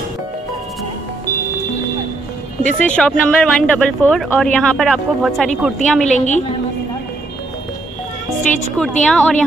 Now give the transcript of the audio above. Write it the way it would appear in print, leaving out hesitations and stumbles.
This is shop number 144 और यहाँ पर आपको बहुत सारी कुर्तियाँ मिलेंगी, स्टिच कुर्तियाँ। और यहाँ।